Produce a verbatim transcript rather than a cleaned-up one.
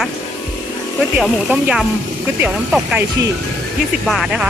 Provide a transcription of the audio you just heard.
ก๋วยเตี๋ยวหมูต้มยำก๋วยเตี๋ยวน้ำตกไก่ฉีกยี่สิบบาทนะคะ